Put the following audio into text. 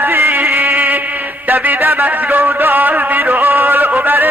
دویدم از گودال بیرون.